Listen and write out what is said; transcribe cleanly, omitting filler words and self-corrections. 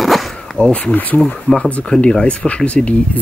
auf und zu machen zu können. Die Reißverschlüsse, die